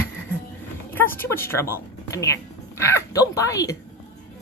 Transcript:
You cause too much trouble. Come here. Ah, don't bite.